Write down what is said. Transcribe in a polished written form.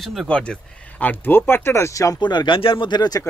সুন্দর গর্জিয়াস। আর দোপাট্টাটা সম্পূর্ণ গাঞ্জার মধ্যে রয়েছে।